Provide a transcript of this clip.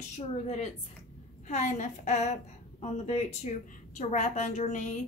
Sure that it's high enough up on the boot to wrap underneath.